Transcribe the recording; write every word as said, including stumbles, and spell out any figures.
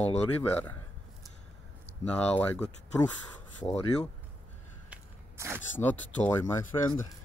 River. Now I got proof for you. It's not toy, my friend.